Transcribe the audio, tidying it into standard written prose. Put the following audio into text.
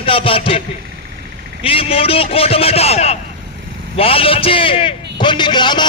Janata party. ఈ మూడు కూటమట. వాళ్ళు వచ్చి కొన్ని గ్రామాల.